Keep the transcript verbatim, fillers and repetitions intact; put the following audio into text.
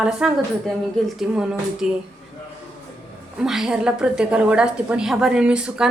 मला सांगत होत्या मी गेलती म्हणून. ती माहेरला प्रत्येकाला वड असते, पण ह्या बारे मी सुखान.